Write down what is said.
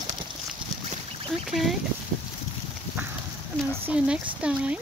Okay. And I'll see you next time.